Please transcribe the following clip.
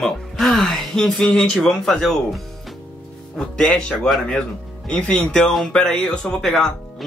Mão. Ai, enfim, gente, vamos fazer o teste agora mesmo. Enfim, então, pera aí, eu só vou pegar.